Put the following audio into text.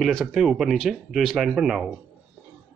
ले सकते हैं ऊपर नीचे, जो इस लाइन पर ना हो।